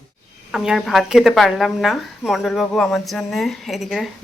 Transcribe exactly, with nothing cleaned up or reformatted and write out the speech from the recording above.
আমি আর ভাত খেতে পারলাম না, মণ্ডলবাবু আমার জন্যে এদিকে।